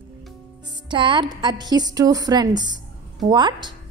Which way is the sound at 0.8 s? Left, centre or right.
Centre.